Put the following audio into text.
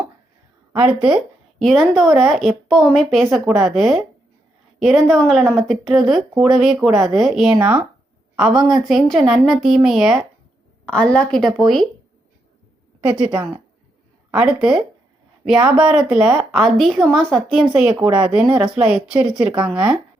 அடுத்து இறந்தோரை எப்போவுமே பேசக்கூடாது. இறந்தவங்களை நம்ம திட்டுறது கூடவே கூடாது. ஏன்னா அவங்க செஞ்ச நன்மை தீமையை அல்லாஹ் கிட்ட போய் பெற்றுட்டாங்க. அடுத்து வியாபாரத்தில் அதிகமாக சத்தியம் செய்யக்கூடாதுன்னு ரசூலா எச்சரிச்சிருக்காங்க.